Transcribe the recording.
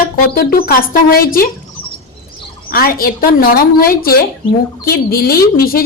কতটুকু খাস্তা হয়েছে আর এত নরম হয়েছে, মুখকে দিলেই মিশে।